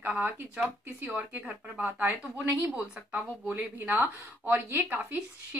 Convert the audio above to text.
कहा कि जब किसी और के घर पर बात आए तो वो नहीं बोल सकता, वो बोले भी ना, और ये काफी।